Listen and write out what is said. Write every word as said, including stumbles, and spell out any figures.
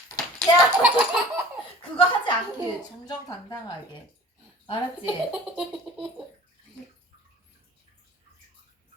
야! 그거 하지 않게 정정당당하게. 알았지?